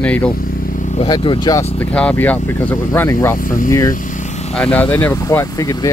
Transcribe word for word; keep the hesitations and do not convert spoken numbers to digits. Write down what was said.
Needle. We had to adjust the carby up because it was running rough from new, and uh, they never quite figured it out.